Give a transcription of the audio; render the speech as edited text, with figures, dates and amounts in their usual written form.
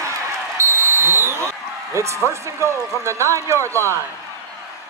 It's first and goal from the 9-yard line.